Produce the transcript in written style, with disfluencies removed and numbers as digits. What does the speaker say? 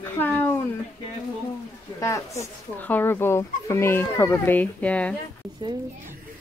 Clown. That's horrible for me, probably, yeah.